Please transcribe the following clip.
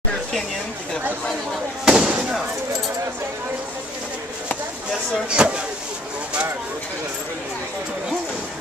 Your opinion. No. Yes, sir.